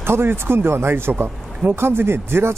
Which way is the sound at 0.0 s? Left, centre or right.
Right.